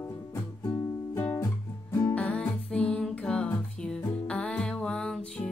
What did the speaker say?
I think of you, I want you.